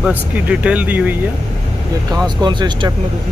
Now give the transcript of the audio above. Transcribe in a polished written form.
बस की डिटेल दी हुई है, ये कहाँ कौन से स्टेप में रुकी।